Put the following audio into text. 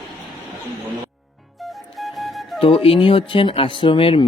তো ইনি হচ্ছেন আশ্রমের।